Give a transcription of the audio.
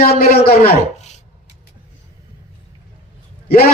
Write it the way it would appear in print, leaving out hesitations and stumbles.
आंदोलन करणार आहे. या.